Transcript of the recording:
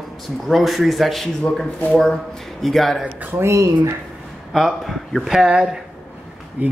Some groceries that she's looking for. You got to clean up your pad. You